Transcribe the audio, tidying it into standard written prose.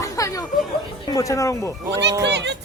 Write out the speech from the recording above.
홍보, 채널 홍보.